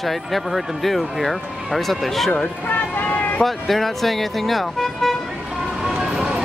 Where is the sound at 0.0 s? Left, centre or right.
Centre.